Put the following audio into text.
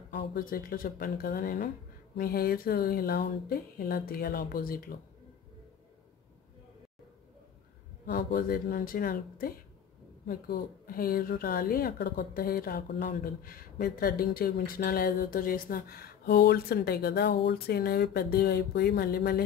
ఆపోజిట్లో చెప్పాను కదా నేను, మీ హెయిర్స్ ఇలా ఉంటే ఇలా తీయాలి. ఆపోజిట్ నుంచి నలిపితే మీకు హెయిర్ రాలి అక్కడ కొత్త హెయిర్ రాకుండా ఉంటుంది. మీరు థ్రెడ్డింగ్ చేయించిన లేదతో చేసిన హోల్స్ ఉంటాయి కదా, హోల్స్ అనేవి పెద్దవి అయిపోయి మళ్ళీ మళ్ళీ.